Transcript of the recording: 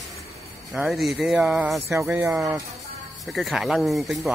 Đấy thì theo cái khả năng tính toán.